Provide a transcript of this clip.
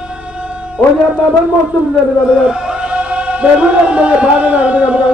Onya baban mo tum na.